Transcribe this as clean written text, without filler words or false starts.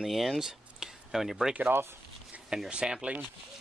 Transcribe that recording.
The ends, and when you break it off and you're sampling,